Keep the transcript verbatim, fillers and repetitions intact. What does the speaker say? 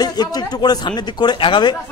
একটু একটু করে সামনের দিক করে এগাবে।